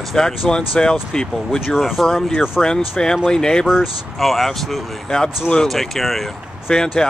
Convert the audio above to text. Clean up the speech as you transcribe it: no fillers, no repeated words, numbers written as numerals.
Excellent salespeople. Would you refer them to your friends, family, neighbors? Oh, absolutely. Absolutely. We'll take care of you. Fantastic.